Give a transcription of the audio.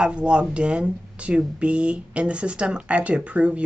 Have logged in to be in the system. I have to approve